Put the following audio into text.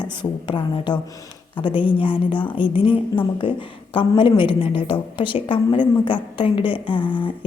സൂപ്പറാണ് കേട്ടോ. അപ്പോൾ ദേ ഞാനിതാ ഇതിന് നമുക്ക് കമ്മലും വരുന്നുണ്ട് കേട്ടോ. പക്ഷേ കമ്മൽ നമുക്ക് അത്ര അങ്ങോട്ട്.